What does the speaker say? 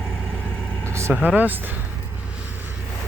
Все гаразд.